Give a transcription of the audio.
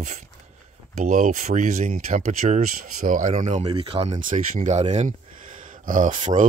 Below freezing temperatures. So I don't know, maybe condensation got in, froze.